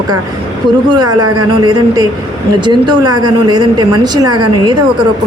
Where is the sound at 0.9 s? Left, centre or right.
Centre.